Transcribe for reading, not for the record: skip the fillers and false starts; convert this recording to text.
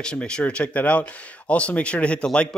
Make sure to check that out. Also, make sure to hit the like button.